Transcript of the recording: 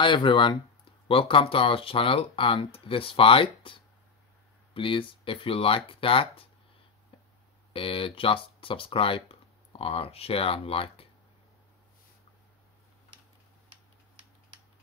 Hi everyone, welcome to our channel and this fight. Please, if you like that, just subscribe or share and like.